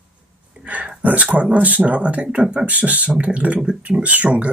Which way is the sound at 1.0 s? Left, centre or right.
Right.